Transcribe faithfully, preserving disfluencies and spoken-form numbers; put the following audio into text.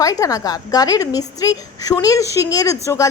ছয়টা নাগাদ গাড়ির মিস্ত্রি সুনীল সিং এর জোগালি।